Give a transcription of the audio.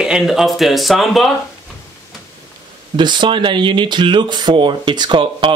End of the soundbar. The sign that you need to look for, it's called.